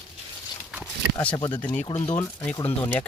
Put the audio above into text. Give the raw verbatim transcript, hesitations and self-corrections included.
अशा पद्धतीने इकडून दोन आणि इकडून दोन. या.